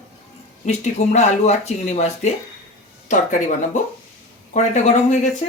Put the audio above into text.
মিষ্টি কুমড়া, আলু আর চিংড়ি মাছ দিয়ে তরকারি বানাবো। কড়াইটা গরম হয়ে গেছে।